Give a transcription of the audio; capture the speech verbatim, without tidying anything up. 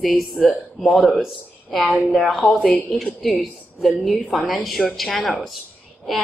These models and how they introduce the new financial channels.